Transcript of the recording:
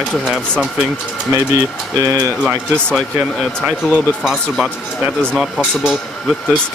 To have something maybe like this so I can type a little bit faster, but that is not possible with this.